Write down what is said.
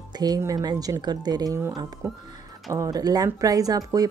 थे, मैं मेंशन कर दे रही हूँ आपको। और लैम्प प्राइस आपको ये